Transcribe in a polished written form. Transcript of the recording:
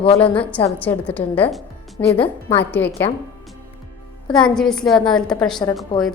ഇതുപോലെ ഒന്ന് ചതച്ചെടുത്തിട്ടുണ്ട്. ഇനി ഇത് മാറ്റി വയ്ക്കാം. ഇത് 5 വിസിൽ വന്ന് അതിലത്തെ പ്രഷറൊക്കെ പോയി.